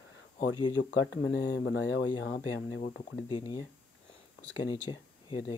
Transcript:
और ये जो कट मैंने बनाया हुआ यहाँ पे हमने वो टुकड़ी देनी है उसके नीचे, ये देख।